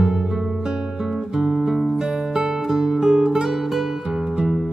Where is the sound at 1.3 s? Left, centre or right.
Centre.